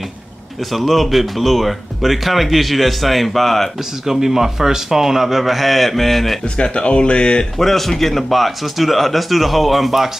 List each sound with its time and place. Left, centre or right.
0.7 s speech: centre
4.1 s a man's voice: centre
6.6 s speech: left
7.5 s speech: centre